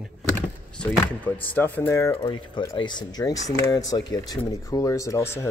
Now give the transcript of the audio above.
So you can put stuff in there, or you can put ice and drinks in there. It's like you have too many coolers. It also has